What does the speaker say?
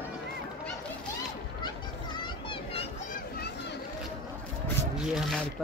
ये हमारे।